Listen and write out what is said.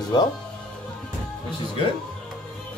As well, which is good.